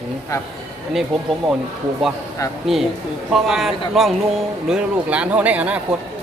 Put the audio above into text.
ครับ อันนี้ผมบอกนี่ถูกบ่ ครับ นี่ ถูก เพราะว่าน้องนุ่งหรือลูกหลานเฮาในอนาคต